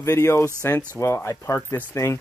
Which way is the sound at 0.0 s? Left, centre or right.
Left.